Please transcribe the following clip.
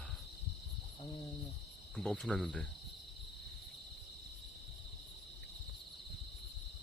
아니. 금방 엄청났는데.